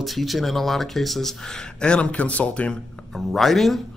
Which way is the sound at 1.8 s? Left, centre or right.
Centre.